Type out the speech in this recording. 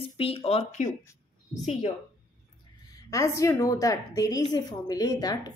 P or Q. See here. As you know that there is a formula that